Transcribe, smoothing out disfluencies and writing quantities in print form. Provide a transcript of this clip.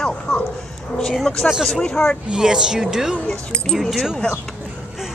Help, huh? She looks like a sweetheart. Yes, you do. Yes, you do. need You do. Some help.